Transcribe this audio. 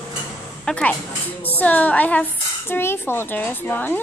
Okay, so I have three folders. One,